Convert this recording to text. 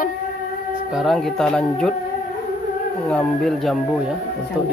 Sekarang kita lanjut ngambil jambu ya untuk.